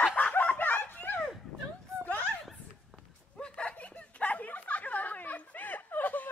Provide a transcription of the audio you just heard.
Come back here! Don't Scott! Where are you guys going?